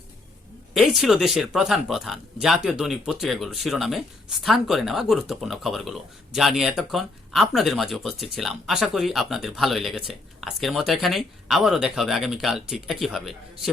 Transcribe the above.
এই ছিল দেশের প্রধান প্রধান জাতীয় দৈনিক পত্রিকাগুলোর শিরোনামে স্থান করে নেওয়া গুরুত্বপূর্ণ খবরগুলো, যা নিয়ে এতক্ষণ আপনাদের মাঝে উপস্থিত ছিলাম। আশা করি আপনাদের ভালোই লেগেছে। আজকের মতো এখানেই, আবারও দেখা হবে আগামীকাল ঠিক একইভাবে। সে।